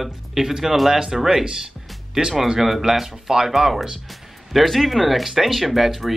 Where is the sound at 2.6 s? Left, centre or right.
Centre.